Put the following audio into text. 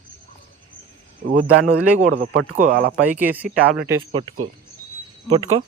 దాన్ని వదిలేయకూడదు, పట్టుకో. అలా పైకి వేసి టాబ్లెట్ వేసి పట్టుకో, పట్టుకో.